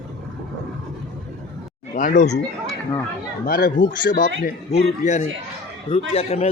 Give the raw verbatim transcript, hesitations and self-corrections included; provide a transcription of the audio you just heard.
ગાંડો છું. મારે ભૂખ છે બાપને ભૂ રૂપિયાની રૂપિયા કે મેં.